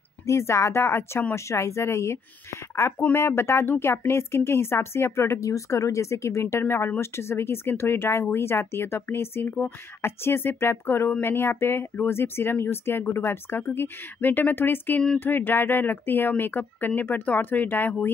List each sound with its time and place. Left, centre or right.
0.3 s a woman's voice: left